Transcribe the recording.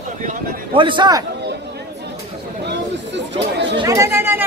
Polisə!